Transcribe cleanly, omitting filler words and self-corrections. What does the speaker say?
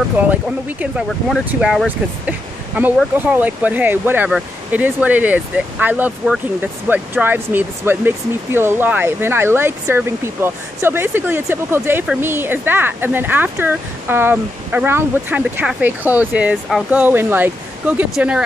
Like on the weekends, I work 1 or 2 hours because I'm a workaholic, but hey, whatever. It is what it is. I love working. That's what drives me. That's what makes me feel alive. And I like serving people. So basically a typical day for me is that. And then after, around what time the cafe closes, I'll go and like go get dinner.